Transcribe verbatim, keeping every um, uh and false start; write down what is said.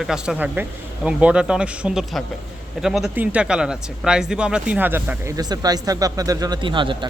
কাজটা থাকবে এবং বর্ডারটা অনেক সুন্দর থাকবে। এটার মধ্যে তিনটা কালার আছে। প্রাইস দিব আমরা তিন হাজার টাকা। এই ড্রেসের প্রাইস থাকবে আপনাদের জন্য তিন হাজার টাকা।